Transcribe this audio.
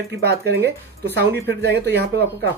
की बात करेंगे तो साउंड इफेक्ट जाएंगे तो यहाँ पे आपको काफी।